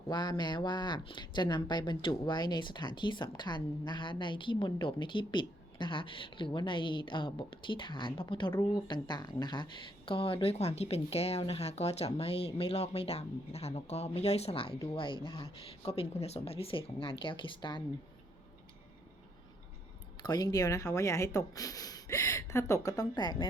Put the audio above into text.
ว่าแม้ว่าจะนำไปบรรจุไว้ในสถานที่สำคัญนะคะ ในที่มณฑปในที่ปิดนะคะ หรือว่าใน ที่ฐานพระพุทธรูปต่างๆนะคะ ก็ด้วยความที่เป็นแก้วนะคะ ก็จะไม่ลอกไม่ดำนะคะ แล้วก็ไม่ย่อยสลายด้วยนะคะ ก็เป็นคุณสมบัติพิเศษของงานแก้วคริสตัล ขออย่างเดียวนะคะ ว่าอย่าให้ตก ถ้าตกก็ต้องแตกแน่